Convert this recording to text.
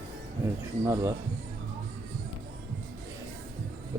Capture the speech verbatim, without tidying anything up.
Evet, şunlar var.